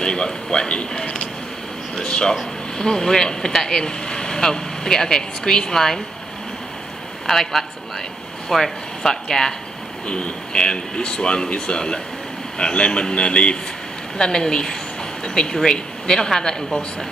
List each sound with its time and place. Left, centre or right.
0.0 s speech: left
2.0 s speech: centre
7.2 s a man's voice: centre
10.0 s speech: left; by 16.8 s centre